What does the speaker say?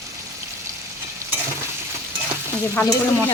এই যে ভালো করে।